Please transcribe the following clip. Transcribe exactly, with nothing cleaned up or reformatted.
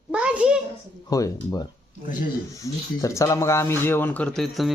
भाजी. होय, बर. कशाची? तर चला मग, आम्ही जेवण करतोय, तुम्ही.